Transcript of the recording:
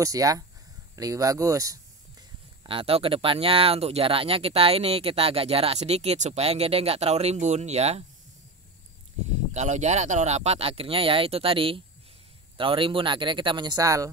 Ya, lebih bagus. Atau kedepannya untuk jaraknya kita agak jarak sedikit supaya dia nggak terlalu rimbun ya. Kalau jarak terlalu rapat akhirnya ya itu tadi terlalu rimbun, akhirnya kita menyesal.